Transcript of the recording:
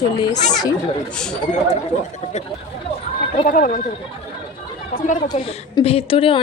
চলে এসেছি। ভেতরে।